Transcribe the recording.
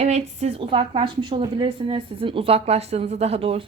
Evet, siz uzaklaşmış olabilirsiniz. Sizin uzaklaştığınızı daha doğrusu.